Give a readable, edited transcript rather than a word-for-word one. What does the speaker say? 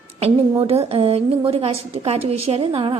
ഇന്നിങ്ങോട്ട് കാറ്റ് വീശിയാൽ നാളെ.